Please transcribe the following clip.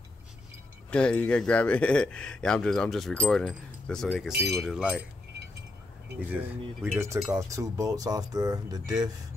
You gotta grab it. Yeah, I'm just recording just so they can see what it's like. We just took off two bolts off the diff.